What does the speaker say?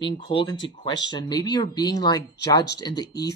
Being called into question. Maybe you're being like judged in the